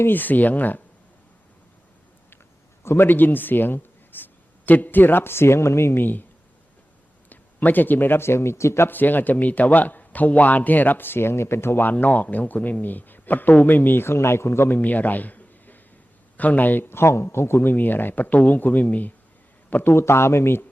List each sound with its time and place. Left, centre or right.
0.0 s a man's voice: left
2.8 s speech: left
6.0 s a man's voice: left
7.3 s a man's voice: left
8.9 s a man's voice: left
11.8 s a man's voice: left
14.8 s a sound: left
16.4 s a man's voice: left
16.9 s a man's voice: left
17.7 s a man's voice: left
19.7 s a man's voice: left